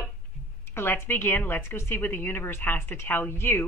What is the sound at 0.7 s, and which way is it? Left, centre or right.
A woman's voice, left.